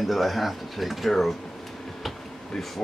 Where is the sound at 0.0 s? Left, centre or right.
Centre.